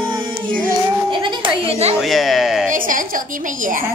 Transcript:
你快啲許願啦！好嘢！你想做啲乜嘢？